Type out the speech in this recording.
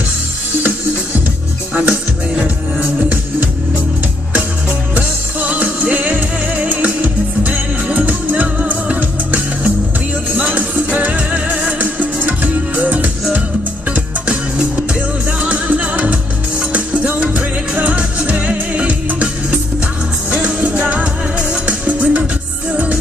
I'm just playing around, baby. Work for days, and who knows, wheels must turn to keep the flow. Build on up, don't break the chain. Sparks will fly when the whistle.